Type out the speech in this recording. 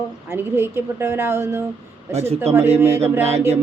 അനുഗ്രഹിക്കപ്പെട്ടവനാകുന്നു. പരിശുദ്ധ മറിയമേ തമ്പുരാന്റെ.